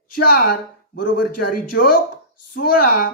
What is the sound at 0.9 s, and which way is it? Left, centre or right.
A woman's voice, left.